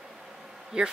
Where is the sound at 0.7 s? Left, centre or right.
Right.